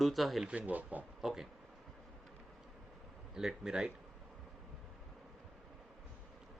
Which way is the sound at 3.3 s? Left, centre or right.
Centre.